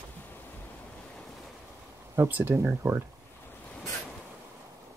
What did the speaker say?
Oops, it didn't record.